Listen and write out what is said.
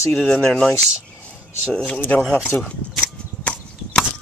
Seated in there nice so we don't have to.